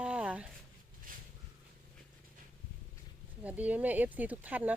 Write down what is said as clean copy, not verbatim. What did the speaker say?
สวัสดีแม่ FC ทุกท่านนะ